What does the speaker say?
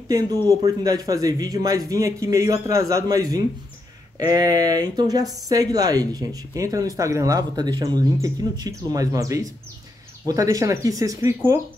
Tendo oportunidade de fazer vídeo, mas vim aqui meio atrasado, mas vim. Então já segue lá ele, gente. Entra no Instagram lá, vou estar deixando o link aqui no título mais uma vez. Vou estar deixando aqui, vocês clicou,